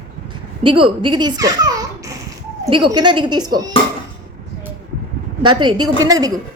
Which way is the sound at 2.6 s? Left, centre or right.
Centre.